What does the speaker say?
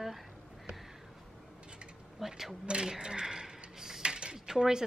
What to wear? Tori says